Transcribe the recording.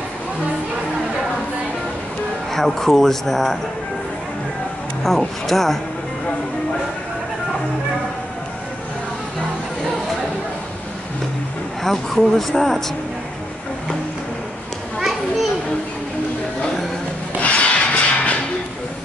How cool is that? Oh, duh. How cool is that?